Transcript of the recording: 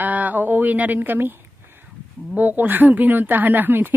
Uuwi na rin kami. Buko lang pinuntahan namin.